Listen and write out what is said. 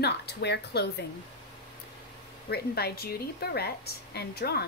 Not Wear Clothing. Written by Judy Barrett and drawn